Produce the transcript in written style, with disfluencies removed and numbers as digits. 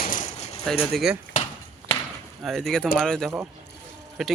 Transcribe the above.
সাইডের দিকে। আর এদিকে তোমার ওই দেখো।